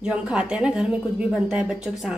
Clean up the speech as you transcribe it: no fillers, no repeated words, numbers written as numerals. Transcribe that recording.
जो हम खाते हैं ना घर में, कुछ भी बनता है बच्चों के सामने।